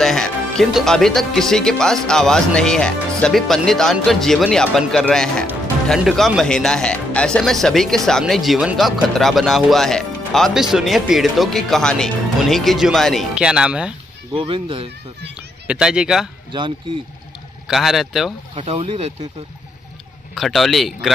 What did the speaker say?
हैं, किंतु अभी तक किसी के पास आवास नहीं है। सभी पन्नी तान कर जीवन यापन कर रहे हैं। ठंड का महीना है, ऐसे में सभी के सामने जीवन का खतरा बना हुआ है। आप भी सुनिए पीड़ितों की कहानी, उन्हीं की जुबानी। क्या नाम है? गोविंद है सर। पिताजी का? जानकी। कहाँ रहते हो? खटौली रहते हैं सर। खटौली।